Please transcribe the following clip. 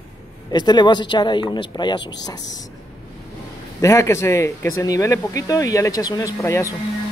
Este le vas a echar ahí un sprayazo. ¡Sas! Deja que se nivele poquito y ya le echas un sprayazo.